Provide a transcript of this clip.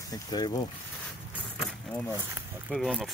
Table. I put it on the